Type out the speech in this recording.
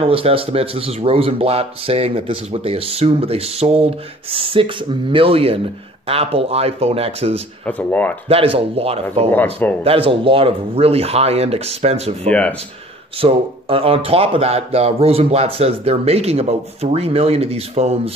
Analyst estimates, this is Rosenblatt saying that this is what they assume, but they sold 6 million Apple iPhone X's. That's a lot. That is a lot of phones. That is a lot of really high-end, expensive phones. Yes. So on top of that, Rosenblatt says they're making about 3 million of these phones.